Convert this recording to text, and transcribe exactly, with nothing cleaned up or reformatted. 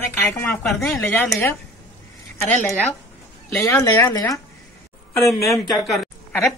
अरे काय को माफ कर दे, ले जाओ ले जाओ, अरे ले जाओ ले जाओ ले जाओ ले जाओ। अरे मैम क्या कर रहे? अरे।